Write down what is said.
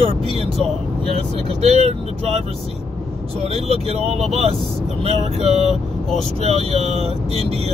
Europeans are. You understand? Because they're in the driver's seat. So they look at all of us, America, Australia, India,